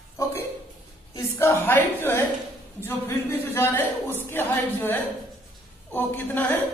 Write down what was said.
Okay, इसका height जो है, जो फील्ड में जो जा रहे हैं उसके हाइट जो है वो कितना है?